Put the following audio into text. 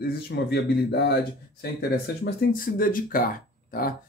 existe uma viabilidade, se é interessante, mas tem que se dedicar, tá?